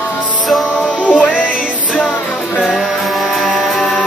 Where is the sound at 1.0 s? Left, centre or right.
Left.